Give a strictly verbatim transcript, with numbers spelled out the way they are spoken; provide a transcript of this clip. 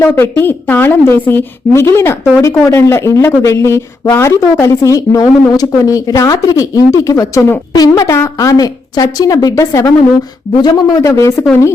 పెట్టి తాళం వేసి మిగిలిన తోడికోడండ్ల ఇండ్లకు వెళ్లి వారితో కలిసి నోము నోచుకొని రాత్రికి ఇంటికి వచ్చెను. పిమ్మట ఆమె చచ్చిన బిడ్డ శవమును భుజము మీద వేసుకొని.